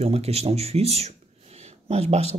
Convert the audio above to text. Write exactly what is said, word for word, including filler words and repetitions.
É uma questão difícil, mas basta.